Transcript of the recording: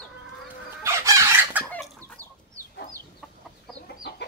(no speech)